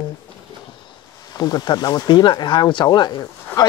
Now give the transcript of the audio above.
Không cẩn thận là một tí lại hai ông cháu lại.